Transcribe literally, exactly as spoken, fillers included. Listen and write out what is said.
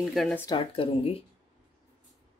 करना स्टार्ट करूँगी।